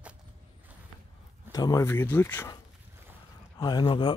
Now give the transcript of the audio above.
Tamo je Vidlić, a eno ga.